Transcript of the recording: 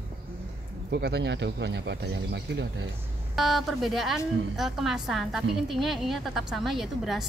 Bu, katanya ada ukurannya, Pak, ada yang 5 kilo, ada Perbedaan kemasan, tapi intinya ini tetap sama, yaitu beras.